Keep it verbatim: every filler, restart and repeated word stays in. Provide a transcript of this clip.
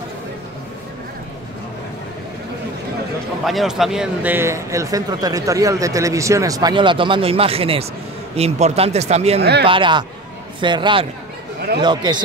Los compañeros también del Centro Territorial de Televisión Española tomando imágenes importantes también para cerrar lo que se